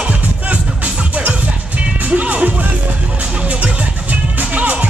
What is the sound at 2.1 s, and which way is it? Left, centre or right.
Music, right.